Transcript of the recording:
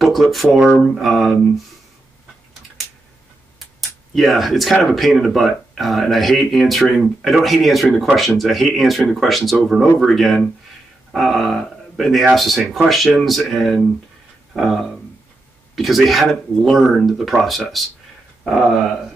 Booklet form. Yeah, it's kind of a pain in the butt. And I hate answering, I don't hate answering the questions. I hate answering the questions over and over again. And they ask the same questions, and because they haven't learned the process.